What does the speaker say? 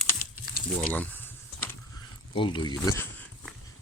Bu alan olduğu gibi.